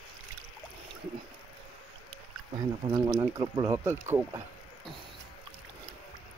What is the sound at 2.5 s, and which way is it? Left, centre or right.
Speech, centre.